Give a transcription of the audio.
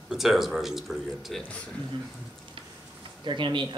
Mateo's version's pretty good too. Yeah. Gherkin, I mean,